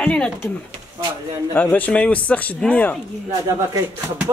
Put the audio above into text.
علينا الدم. باش ما يوسخش الدنيا. لا دابا كيتخبى.